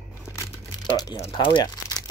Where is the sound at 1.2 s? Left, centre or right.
Left.